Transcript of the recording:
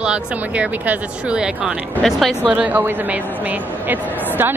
Vlog somewhere here because it's truly iconic. This place literally always amazes me. It's stunning.